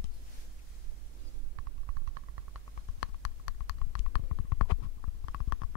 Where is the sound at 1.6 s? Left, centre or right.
Right.